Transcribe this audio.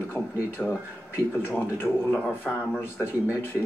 Company to people drawing the dole or farmers that he met.